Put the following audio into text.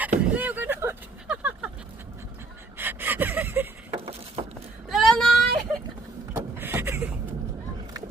รีบกระโดด เร็วๆหน่อย